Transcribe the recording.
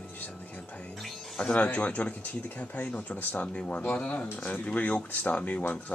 You start the campaign. I don't know. Do you want to continue the campaign or do you want to start a new one? Well, I don't know. It'd be really awkward to start a new one because.